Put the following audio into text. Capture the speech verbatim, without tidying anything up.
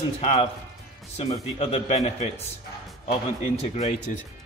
Doesn't have some of the other benefits of an integrated.